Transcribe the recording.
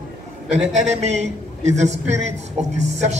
But the enemy is the spirit of deception.